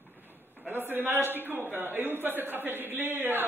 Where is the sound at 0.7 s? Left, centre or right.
Right.